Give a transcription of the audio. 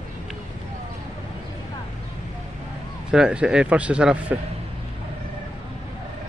Forse sarà.